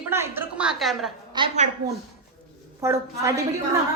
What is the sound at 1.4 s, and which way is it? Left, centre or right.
Speech, right.